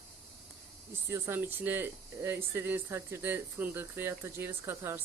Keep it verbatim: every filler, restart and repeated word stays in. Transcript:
İstiyorsam içine e, istediğiniz takdirde fındık veyahut da ceviz katarsınız.